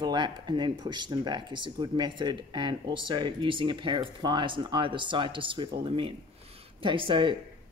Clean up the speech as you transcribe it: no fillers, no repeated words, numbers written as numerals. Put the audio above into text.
Overlap and then push them back is a good method, and also using a pair of pliers on either side to swivel them in. Okay, so